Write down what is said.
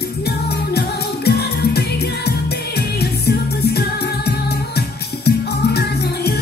No, no, gotta be a superstar. All eyes on you.